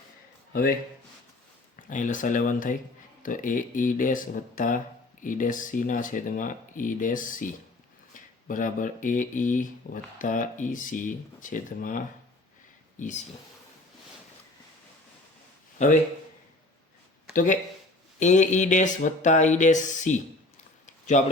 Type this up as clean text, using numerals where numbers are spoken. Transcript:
હવે અહીં લસા લેવાનું થાય તો એ ઈ ડેશ વત્તા ઈ ડેશ સીના છેદમાં ઈ ડેશ સી બરાબર એ ઈ વત્તા ઈ સી છેદમાં ઈ સી. હવે તો કે એ ઈ ડેશ વત્તા ઈ ડેશ સી જો આપણે.